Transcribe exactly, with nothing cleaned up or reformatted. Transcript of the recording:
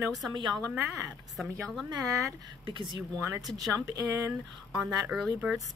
Know some of y'all are mad. Some of y'all are mad because you wanted to jump in on that early bird.